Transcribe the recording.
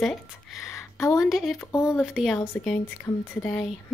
It. I wonder if all of the elves are going to come today.